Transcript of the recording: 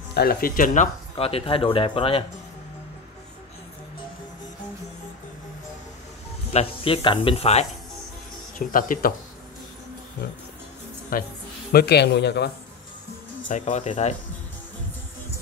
Đây là phía trên nóc, có thể thấy độ đẹp của nó nha. Đây phía cạnh bên phải. Chúng ta tiếp tục. Đây, mới keng luôn nha các bác. Đây các bác thể thấy.